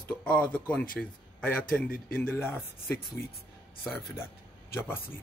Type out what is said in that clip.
To all the countries I attended in the last 6 weeks. Sorry for that. Drop asleep.